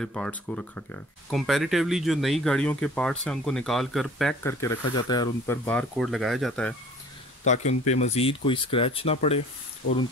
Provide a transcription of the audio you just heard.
Parts को रखा गया है। कंपैरेटिवली जो नई गाड़ियों के पार्ट्स हैं उनको निकाल कर पैक करके रखा जाता है और उन पर बार कोड लगाया जाता है ताकि उन पर मज़ीद कोई स्क्रैच ना पड़े और उन।